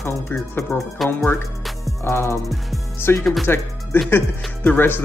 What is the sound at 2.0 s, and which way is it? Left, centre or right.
Speech, left.